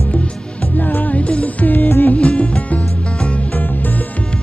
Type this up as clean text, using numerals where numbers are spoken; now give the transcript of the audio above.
Life in the city.